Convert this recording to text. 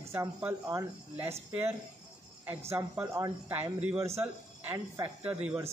Example on Laspeyres, example on time reversal and factor reversal.